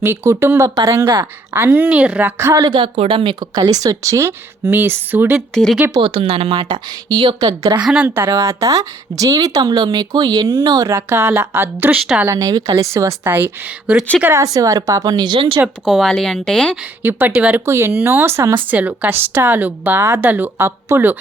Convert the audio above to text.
మీ కుటుంబ పరంగా అన్ని రకాలుగా కూడా మీకు కలిసొచ్చి మీ సుడి తిరిగిపోతుందన్నమాట. ఈ యొక్క గ్రహణం తర్వాత జీవితంలో మీకు ఎన్నో రకాల అదృష్టాలు అనేవి కలిసి వస్తాయి. వృశ్చిక రాశి వారు పాపం నిజం చెప్పుకోవాలి అంటే ఇప్పటి వరకు ఎన్నో సమస్యలు, కష్టాలు, బాధలు, అప్పులు.